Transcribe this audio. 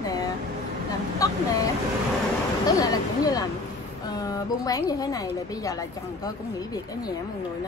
Nè, làm tóc nè, tức là cũng như là buôn bán như thế này là bây giờ là chồng tôi cũng nghỉ việc ở nhà mọi người.